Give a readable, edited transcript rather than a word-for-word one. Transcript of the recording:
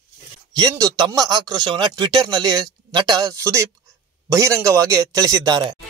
ಎಂದು ತಮ್ಮ ಆಕ್ರೋಶವನ್ನು ಟ್ವಿಟರ್ನಲ್ಲಿ ನಟ ಸುದೀಪ್ ಬಹಿರಂಗವಾಗಿ ತಿಳಿಸಿದ್ದಾರೆ.